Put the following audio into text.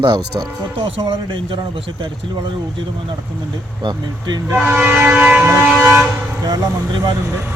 എന്താ അവസ്ഥ? ഇപ്പോഴത്തെ അവസ്ഥ വളരെ ഡേഞ്ചറാണ്. പക്ഷേ തെരച്ചിൽ വളരെ ഊർജിതമായി നടക്കുന്നുണ്ട്. മിലിറ്ററി ഉണ്ട്, നമ്മുടെ കേരള മന്ത്രിമാരുണ്ട്.